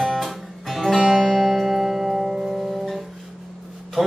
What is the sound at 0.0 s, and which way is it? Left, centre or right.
Music, centre.